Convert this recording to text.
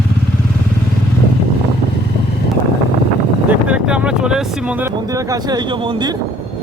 দেখতে দেখতে আমরা চলে এসেছি মন্দিরের কাছে। এই যে মন্দির।